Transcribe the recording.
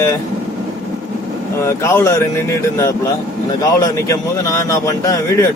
காவலர் நின்றுட்டு இருந்தாப்புல. அந்த காவலர் நிற்கும் போது நான் என்ன பண்ணிட்டேன், வீடியோ.